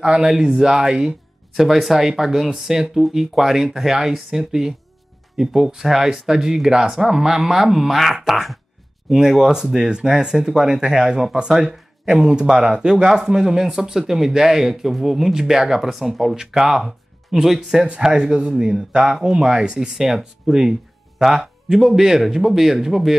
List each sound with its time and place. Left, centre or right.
0.0 s speech: centre
1.5 s speech: centre
18.0 s speech: centre